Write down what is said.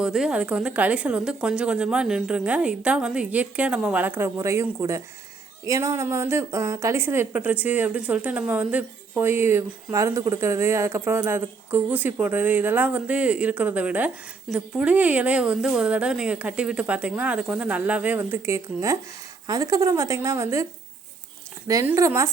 போது அதுக்கு வந்து கழிசல் வந்து கொஞ்சம் கொஞ்சமாக நின்றுங்க. இதுதான் வந்து இயற்கையாக நம்ம வளர்க்குற முறையும் கூட. ஏன்னா நம்ம வந்து கழிசல் ஏற்பட்டுருச்சு அப்படின்னு சொல்லிட்டு நம்ம வந்து போய் மருந்து கொடுக்கறது, அதுக்கப்புறம் வந்து அதுக்கு ஊசி போடுறது, இதெல்லாம் வந்து இருக்கிறத விட இந்த புளிய இலையை வந்து ஒரு தடவை நீங்கள் கட்டி விட்டு பார்த்தீங்கன்னா அதுக்கு வந்து நல்லாவே வந்து கேட்குங்க. அதுக்கப்புறம் பார்த்திங்கன்னா வந்து 2.5 மாதம்.